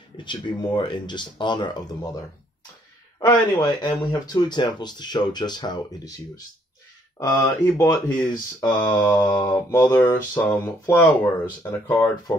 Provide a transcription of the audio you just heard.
It should be more in just honor of the mother. All right, anyway, and we have two examples to show just how it is used. He bought his mother some flowers and a card for